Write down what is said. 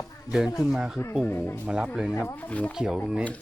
เดินขึ้นมาคือปู่มารับเลยนะครับงูเขียวตรงนี้